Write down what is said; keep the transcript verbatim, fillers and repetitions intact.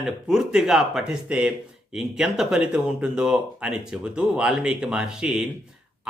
పూర్తిగా పఠిస్తే ఇంకెంత ఫలితం ఉంటుందో అని చెబుతూ వాల్మీకి మహర్షి.